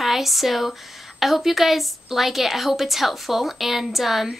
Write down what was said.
So I hope you guys like it. I hope it's helpful, and